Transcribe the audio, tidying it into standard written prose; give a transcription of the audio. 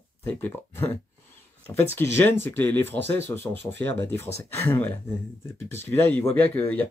Ça ne plaît pas. En fait, ce qui le gêne, c'est que les Français sont fiers des Français. Voilà. Parce que là, ils voient bien qu'il n'y a